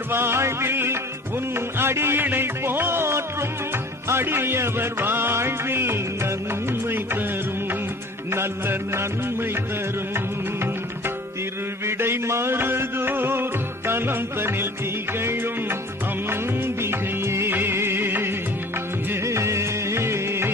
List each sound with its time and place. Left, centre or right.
0.1 s music: right
8.3 s music: right
11.9 s music: right
16.3 s music: right
19.2 s music: right